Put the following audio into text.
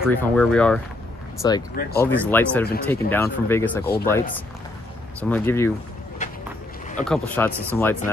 Brief on where we are. It's like all these lights that have been taken down from Vegas, like old lights. So I'm gonna give you a couple shots of some lights and